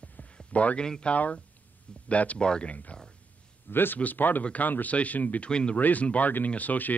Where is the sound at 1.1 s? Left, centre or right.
Left.